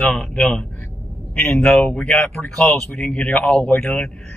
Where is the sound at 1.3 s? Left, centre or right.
Left.